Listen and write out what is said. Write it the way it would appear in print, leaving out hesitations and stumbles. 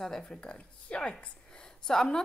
South Africa. Yikes. So I'm not